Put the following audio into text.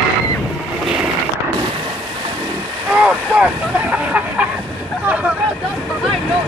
Oh, fuck!